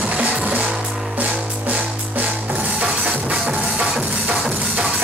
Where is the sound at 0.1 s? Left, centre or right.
Right.